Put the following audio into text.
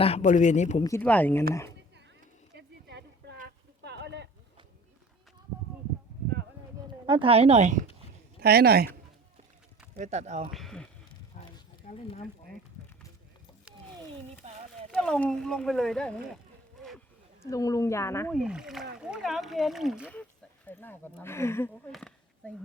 นะบริเวณนี้ผมคิดว่าอย่างนั้นนะ เอาถ่ายให้หน่อย ถ่ายให้หน่อย ไปตัดเอา ถ่ายการเล่นน้ำของ จะลงไปเลยได้ไหมเนี่ย ลุงยานะ อุ้ยอุ้ยน้ำเย็นใส่หน้าก่อนน้ำเย็นโอ้ยใส่